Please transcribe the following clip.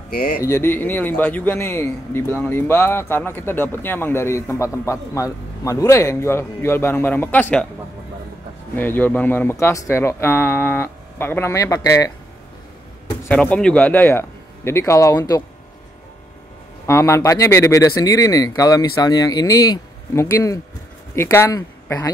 Ya, jadi ini limbah juga nih, dibilang limbah karena kita dapatnya emang dari tempat-tempat Madura ya yang jual barang-barang bekas ya. Tempat-tempat barang bekas. Nih jual barang-barang bekas, apa namanya, pakai styrofoam juga ada ya. Jadi kalau untuk manfaatnya beda-beda sendiri nih. Kalau misalnya yang ini mungkin ikan pH-nya.